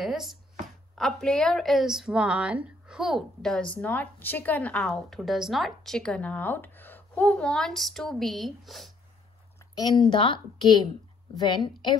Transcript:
A player is one who does not chicken out, who wants to be in the game when